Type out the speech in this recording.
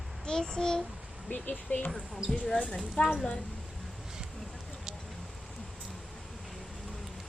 DC. BEC เหมือนของพี่เลยเหมือนที่บ้านเลย